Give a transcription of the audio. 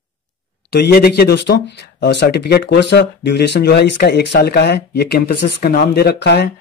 तो ये देखिए दोस्तों, certificate course duration जो है इसका 1 साल का है। ये कैंपसेस का नाम दे रखा है।